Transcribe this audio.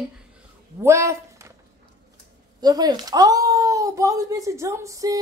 With the players. Oh, Bobby Basic Jumpsuit.